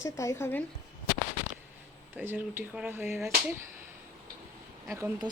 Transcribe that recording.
তাই খাবেন। তো এই যে রুটি করা হয়ে গেছে, এখন তো।